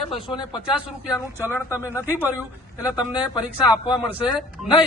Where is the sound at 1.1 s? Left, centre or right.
Centre.